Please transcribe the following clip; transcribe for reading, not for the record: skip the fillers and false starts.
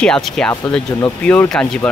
আজকে আপনাদের জন্য পিওর কাঞ্জিভরম।